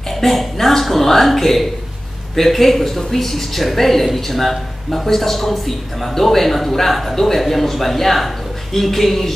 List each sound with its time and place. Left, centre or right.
0.1 s speech: centre